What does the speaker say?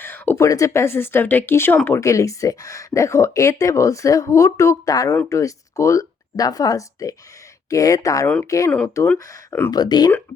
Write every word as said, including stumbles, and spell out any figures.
উপরে যে প্যাসেজটা, ওটা কী সম্পর্কে লিখছে দেখো। এতে বলছে, "Who took Tarun to school the first day?" কে তারুণকে নতুন দিন।